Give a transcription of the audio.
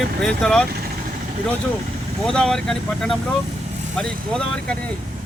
Praise the lord. ఈరోజు గోదావరిఖని పట్టణంలో మరి గోదావరిఖని